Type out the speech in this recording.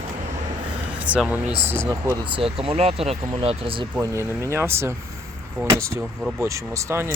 В цьому місці знаходиться акумулятор. Акумулятор з Японії не мінявся, повністю в робочому стані.